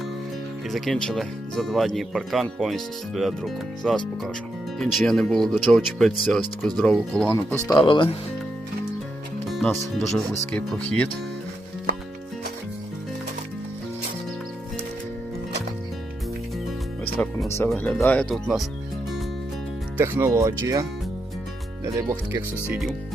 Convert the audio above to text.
І закінчили за 2 дні паркан повністю з 3D-друком. Зараз покажу. Закінчення не було до чого чіпитися, ось таку здорову колону поставили. Тут у нас дуже вузький прохід. Ось так воно все виглядає. Тут у нас технологія. Не дай Бог таких сусідів.